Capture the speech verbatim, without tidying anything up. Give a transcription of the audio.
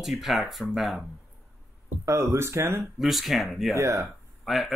Multi-pack from them. Oh, Loose Cannon? Loose Cannon, yeah. Yeah. I.